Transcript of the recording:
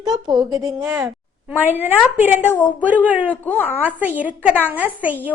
போகுதுங்க. மனிதனா பிறந்த ஒவ்வொருவருக்கும் ஆசை இருக்கதாங்க செய்யும்.